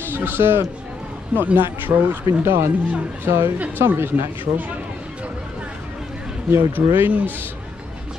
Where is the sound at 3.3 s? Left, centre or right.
Right.